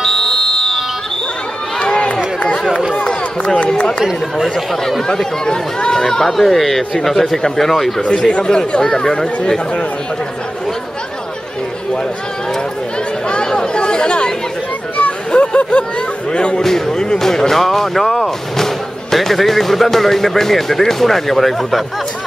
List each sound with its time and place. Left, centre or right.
0.0 s music: centre
1.8 s run: left
5.5 s speech: left
6.2 s speech: centre
8.0 s speech: left
9.0 s speech: centre
13.5 s chatter: left
15.0 s a sound: left
16.3 s speech: left
16.6 s speech: centre